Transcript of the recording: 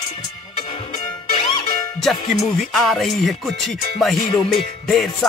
Jeff की movie आ रही है कुछ ही महीनों में, ढेर।